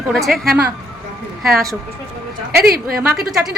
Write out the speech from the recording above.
করেছে। হ্যাঁ মা, হ্যাঁ আসো। এদি মাকে একটু চাটনিটা।